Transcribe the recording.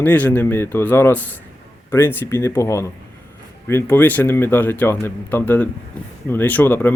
Пониженими, то зараз, в принципі, непогано. Він повишеними навіть тягне, там, де, ну, не йшов, наприклад.